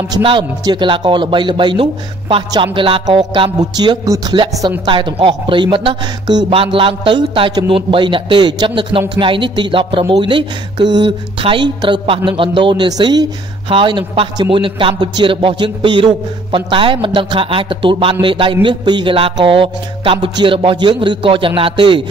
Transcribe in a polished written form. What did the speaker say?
ឆ្នើមជាកីឡាករល្បីៗនោះប៉ះចំកីឡាករកម្ពុជាគឺធ្លាក់សឹងតែទាំងអស់ប្រិយមិត្តណាគឺបានឡើងទៅតែចំនួន3នាក់ទេ។អញ្ចឹងនៅក្នុងថ្ងៃនេះទី16នេះគឺថៃត្រូវប៉ះនឹងឥណ្ឌូនេស៊ីហើយនឹងប៉ះជាមួយនឹងកម្ពុជារបស់យើង2រូបប៉ុន្តែមិនដឹងថាអាចទទួលបានមេដាយមាសពីកីឡាករកម្ពុជារបស់យើងឬក៏យ៉ាងណាទេ។